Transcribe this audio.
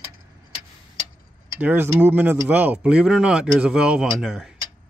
There's the movement of the valve. Believe it or not, there's a valve on there.